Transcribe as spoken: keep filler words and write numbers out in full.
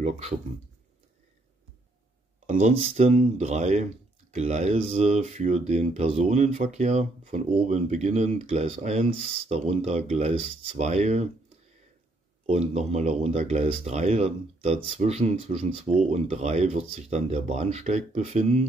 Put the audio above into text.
Lokschuppen. Ansonsten drei Gleise für den Personenverkehr, von oben beginnend Gleis eins, darunter Gleis zwei und nochmal darunter Gleis drei. Dazwischen, zwischen zwei und drei, wird sich dann der Bahnsteig befinden.